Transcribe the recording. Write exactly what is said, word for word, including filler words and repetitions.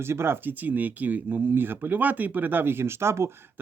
Зібрав ті ціни, які міг апелювати, і передав їх Генштабу.